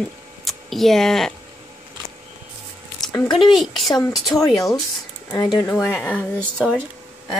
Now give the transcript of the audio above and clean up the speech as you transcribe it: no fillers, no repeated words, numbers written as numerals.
Yeah, I'm gonna make some tutorials, and I don't know why I have this sword.